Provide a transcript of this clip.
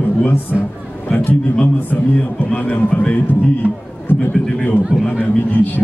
RUWASA, lakini Mama Samia kwa maana ya Mpanda yetu hii tumependelewa kwa maana ya miji.